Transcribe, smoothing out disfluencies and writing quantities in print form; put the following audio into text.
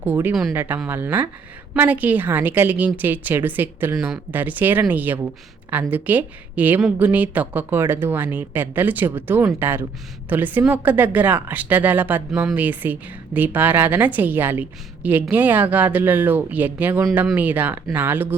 కూడి ఉండటం వలన మనకి హాని కలిగించే చెడు శక్తులను దరిచేరనియ్యవు. అందుకే ఏ ముగ్గుని తొక్కకూడదు అని పెద్దలు చెబుతూ ఉంటారు. తులసి మొక్క దగ్గర అష్టదళ పద్మం వేసి దీపారాధన చెయ్యాలి. యజ్ఞయాగాదులలో యజ్ఞగుండం మీద 4